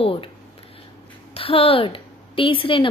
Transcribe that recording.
Third, तीसरे।